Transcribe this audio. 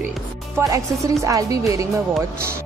For accessories, I'll be wearing my watch.